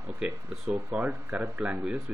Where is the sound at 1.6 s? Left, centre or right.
Centre.